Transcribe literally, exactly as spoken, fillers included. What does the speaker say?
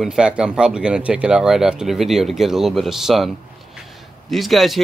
In fact, I'm probably gonna take it out right after the video to get a little bit of sun. These guys here.